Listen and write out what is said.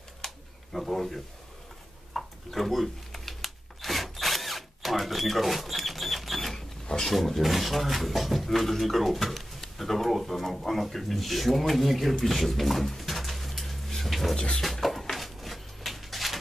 На потолке. Пускай будет. А, это же не коробка. А что, она тебе мешает или что? Ну это же не коробка. Это просто она в кирпиче. Ничего мы не кирпич сейчас будем. Все, давайте.